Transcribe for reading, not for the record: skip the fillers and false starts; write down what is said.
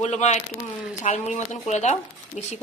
বললো মা একটু ঝালমুড়ি মতন করে দাও, বেশি।